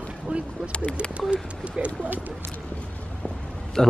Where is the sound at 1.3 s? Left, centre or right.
Right.